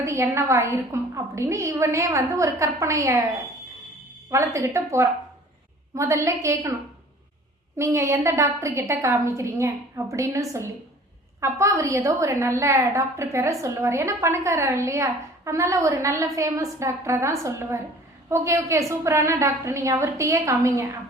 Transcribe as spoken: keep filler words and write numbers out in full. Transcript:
என்னவா இருக்கும் அப்படின்னு இவனே வந்து ஒரு கற்பனையை வளர்த்துக்கிட்டு போகிறான். முதல்ல கேட்கணும், நீங்கள் எந்த டாக்டர் கிட்ட காமிக்கிறீங்க அப்படின்னு சொல்லி. அப்போ அவர் ஏதோ ஒரு நல்ல டாக்டர் பேரை சொல்லுவார். ஏன்னா பணக்காரர் இல்லையா, அதனால் ஒரு நல்ல ஃபேமஸ் டாக்டரை தான் சொல்லுவார். ஓகே ஓகே சூப்பரான டாக்டர், நீங்கள் அவர்கிட்டயே காமிங்க.